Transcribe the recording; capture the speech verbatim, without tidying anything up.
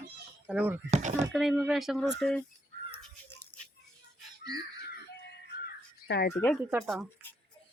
തല കൊടുക്ക്. നോക്കണേ, പാഷൻ ഫ്രൂട്ട് താഴത്തേക്ക് ആക്കിക്കോട്ടോ.